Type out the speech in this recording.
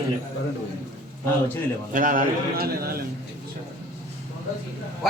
వచ్చిందిలే.